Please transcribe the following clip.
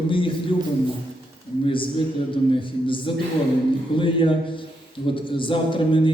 Ми їх любимо, ми звикли до них і ми з задоволенням. І коли я от завтра ми не